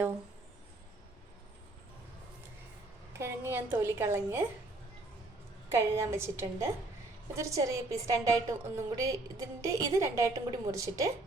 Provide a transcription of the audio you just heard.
കിഴങ്ങ് ഞാൻ തൊലി കളഞ്ഞ് കഴുകാൻ വെച്ചിട്ടുണ്ട്. ഇതൊരു ചെറിയ പീസ് രണ്ടായിട്ട് ഒന്നും കൂടി ഇത് രണ്ടായിട്ടും കൂടി മുറിച്ചിട്ട്.